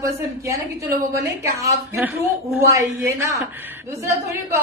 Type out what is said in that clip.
पसंद किया ना कि चलो वो बने क्या आपके थ्रू हुआ है ये ना, दूसरा थोड़ी।